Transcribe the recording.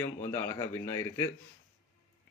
வந்து அழகாக வின் ஆயிருக்கு.